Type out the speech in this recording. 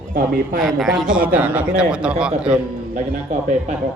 ก็มีป้ายหมู่บ้านเข้ามาก่อนอันดับแรกนะครับ ก็เป็นหลังจากนั้นก็เป็นป้ายของ